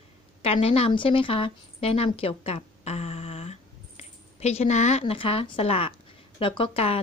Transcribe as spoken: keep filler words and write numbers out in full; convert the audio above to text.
การแนะนำใช่ไหมคะ แนะนำเกี่ยวกับ พยัญชนะนะคะ สระ แล้วก็การ